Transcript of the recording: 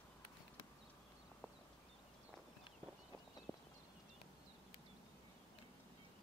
(no speech)